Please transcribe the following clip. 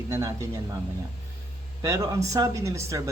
Tignan natin yan mamaya. Pero ang sabi ni Mr.